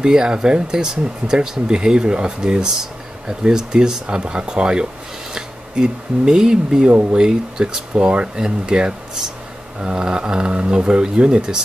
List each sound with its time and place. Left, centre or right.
0.0 s speech: right
2.8 s speech: centre